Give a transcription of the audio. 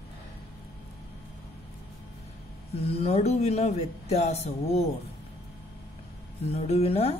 ನಡುವಿನ ವ್ಯತ್ಯಾಸವು, ನಡುವಿನ.